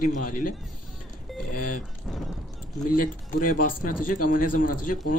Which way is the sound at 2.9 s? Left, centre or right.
Left.